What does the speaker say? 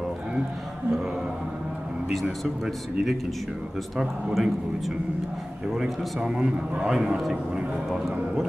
Զբաղվում բիզնեսով, բայց գիտեք ինչ, հստակ օրենք գոյություն ունի։ Եվ օրենքն էլ սահմանում է, որ այ մարդիկ, որոնք որ պատգամավոր